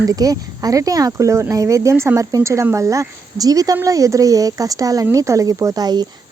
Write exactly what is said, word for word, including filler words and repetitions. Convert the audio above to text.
అందుకే అరటి ఆకులో నైవేద్యం సమర్పించడం వల్ల జీవితంలో ఎదురయ్యే కష్టాలన్నీ తొలగిపోతాయి.